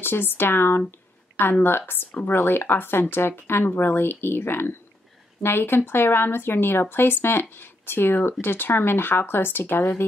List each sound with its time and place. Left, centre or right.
0.0 s speech: left